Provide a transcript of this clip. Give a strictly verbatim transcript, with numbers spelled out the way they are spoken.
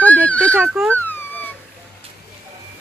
দেখতে থাকো।